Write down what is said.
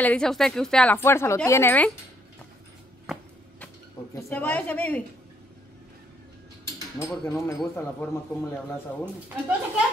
Le dice a usted que usted a la fuerza lo tiene, ¿ve? ¿Por qué Usted va a ese baby. No, porque no me gusta la forma como le hablas a uno. Entonces, ¿qué?